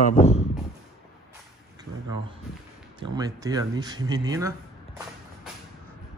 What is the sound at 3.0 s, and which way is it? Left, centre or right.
A man's voice, centre.